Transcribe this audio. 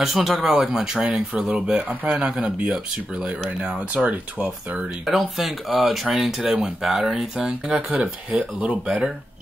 I just want to talk about like my training for a little bit. I'm probably not going to be up super late right now. It's already 12:30. I don't think training today went bad or anything. I think I could have hit a little better.